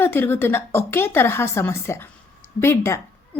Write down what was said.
తిరుగుతున్న ఒకే తరహా సమస్య. బిడ్డ.